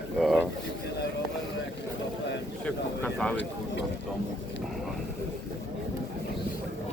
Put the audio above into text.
O. Się pokazały, kurwa, w domu. Kurwa.